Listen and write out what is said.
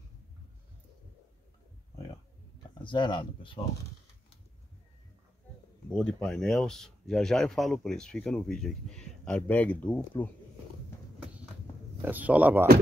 Aí, ó. Tá zerado, pessoal. Boa de painéis. Já já eu falo o preço, fica no vídeo aí. Airbag duplo. É só lavar.